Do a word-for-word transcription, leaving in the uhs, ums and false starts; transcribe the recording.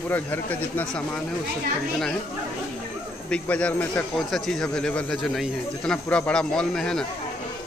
पूरा घर का जितना सामान है वो सब खरीदना है। बिग बाज़ार में ऐसा कौन सा चीज़ अवेलेबल है जो नहीं है, जितना पूरा बड़ा मॉल में है ना।